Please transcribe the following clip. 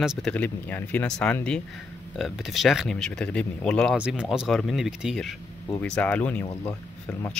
ناس بتغلبني، يعني في ناس عندي بتفشخني مش بتغلبني والله العظيم، وأصغر مني بكتير وبيزعلوني والله في الماتش.